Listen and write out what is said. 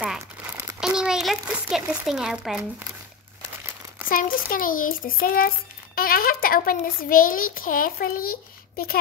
Bag. Anyway, let's just get this thing open. So I'm just gonna use the scissors, and I have to open this really carefully because